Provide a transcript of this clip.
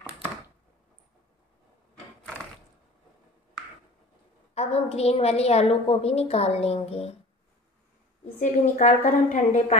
अब हम ग्रीन वाली आलू को भी निकाल लेंगे। इसे भी निकाल कर हम ठंडे पानी।